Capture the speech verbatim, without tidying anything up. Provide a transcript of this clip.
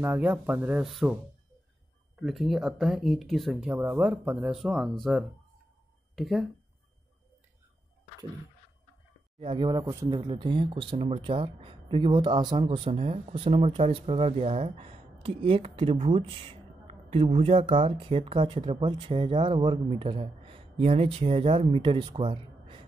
आ गया पंद्रह सौ। तो लिखेंगे अतः ईंट की संख्या बराबर पंद्रह सौ आंसर। ठीक है, चलिए आगे वाला क्वेश्चन देख लेते हैं, क्वेश्चन नंबर चार, जो कि बहुत आसान क्वेश्चन है। क्वेश्चन नंबर चार इस प्रकार दिया है कि एक त्रिभुज त्रिभुजाकार खेत का क्षेत्रफल छह हज़ार वर्ग मीटर है, यानी छह हज़ार मीटर स्क्वायर।